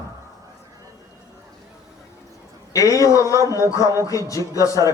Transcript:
এই হলো মুখামুখি জিজ্ঞাসার।